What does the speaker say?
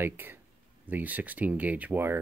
Like the 16 gauge wire.